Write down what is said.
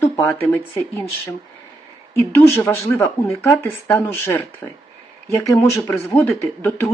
Поступатиметься іншим. І дуже важливо уникати стану жертви, яке може призводити до